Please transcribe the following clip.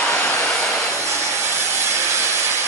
(no speech)